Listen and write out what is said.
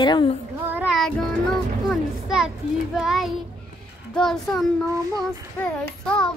हेरौँ न। घर आँगन अनि साथीभाइ दर्शन नमस्ते सब।